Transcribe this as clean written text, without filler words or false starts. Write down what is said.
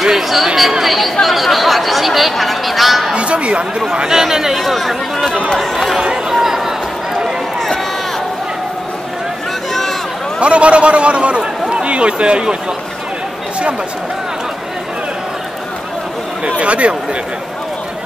선수 매트 6번으로 와주시기 바랍니다. 2점이 안 들어가요. 네네네, 이거 잘못 눌러진 거예요. 바로 바로 바로 바로 바로. 이거 있어요, 이거 있어. 시간 봐, 시간. 네, 4대 0. 네.